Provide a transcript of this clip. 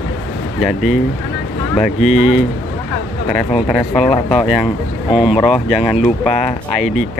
Jadi bagi travel-travel atau yang umroh jangan lupa ID.